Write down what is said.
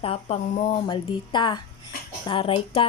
Tapang mo, maldita. Taray ka.